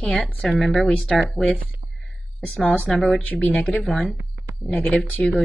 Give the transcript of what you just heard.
Can't, so remember we start with the smallest number, which would be -1. -2 goes